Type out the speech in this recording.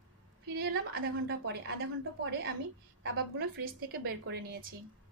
ফিরে এলাম আধা ঘন্টা পরে। আধা ঘন্টা পরে আমি কাবাবগুলো ফ্রিজ থেকে বের করে নিয়েছি।